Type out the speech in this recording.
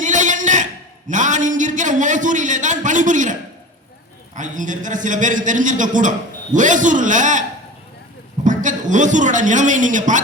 நிலை என்ன? நான் இங்க இருக்கிற ஓசூரிலே தான் பணிபுரிகிறேன். இங்க இருக்கிற சில பேருக்கு தெரிஞ்சிருக்க கூடும். ஓசூர்ல ஓசூரோட நிலைமை நீங்க.